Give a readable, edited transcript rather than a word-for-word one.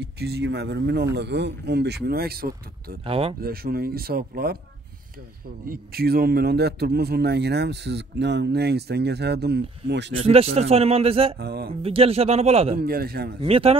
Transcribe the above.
221 millionligi 15 million aks turibdi. Havo. Biz shuni hisoblab 210 million deb turibmiz, undan keyin ham siz nangizdan kelsa dim moshina. Ustida shtir so'ynaman desa, kelishadani bo'ladi. Dim kelishamiz. Metan.